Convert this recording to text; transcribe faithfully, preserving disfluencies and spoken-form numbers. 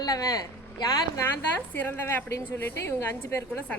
நல்லவன், யார் நான் தான் சிறந்தவன் அப்படின்னு சொல்லிட்டு இவங்க அஞ்சு பேருக்குள்ள சண்டை.